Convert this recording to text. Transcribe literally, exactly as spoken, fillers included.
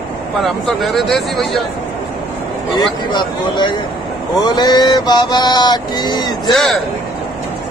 पर हम तो ठहरे देसी भैया। एक ही बात बोलेंगे, भोले बाबा की जय।